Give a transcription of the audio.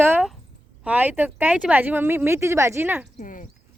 हा, इथं कायची भाजी मम्मी? मेथीची भाजी ना?